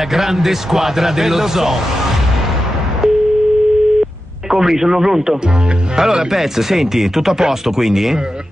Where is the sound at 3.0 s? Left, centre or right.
Centre.